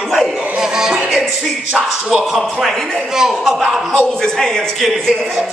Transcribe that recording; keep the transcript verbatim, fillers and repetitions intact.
Well. We didn't see Joshua complaining No. about Moses' hands getting heavy.